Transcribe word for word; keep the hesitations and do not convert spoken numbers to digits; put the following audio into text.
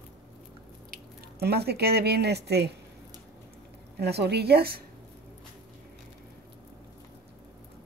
Nomás que quede bien este en las orillas.